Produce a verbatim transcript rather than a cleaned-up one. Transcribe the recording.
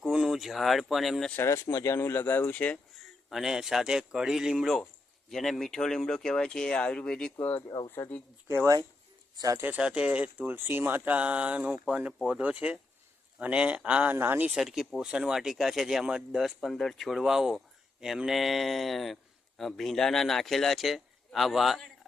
ચીકુનું ઝાડ પણ એમને સરસ મજાનું લગાવ્યું છે અને સાથે કઢી લીમડો, જેને મીઠો લીમડો કહેવાય છે, એ આયુર્વેદિક ઔષધિ કહેવાય. સાથે સાથે તુલસી માતાનું પણ પૌધો છે. અને આ નાની સરખી પોષણ વાટિકા છે, જેમાં દસ પંદર છોડવાઓ એમને ભીંડાના નાખેલા છે. આ વા.